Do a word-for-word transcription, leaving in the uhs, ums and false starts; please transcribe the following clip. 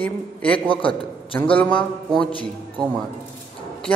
એક વખત જંગલમાં પહોંચી, કોમા. ત્યાં.